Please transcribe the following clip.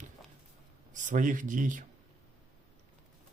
Своїх дій.